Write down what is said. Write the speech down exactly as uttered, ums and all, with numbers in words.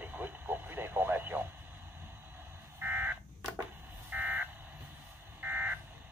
L'écoute pour plus d'informations.